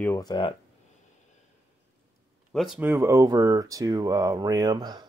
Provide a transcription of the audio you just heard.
Deal with that. Let's move over to RAM.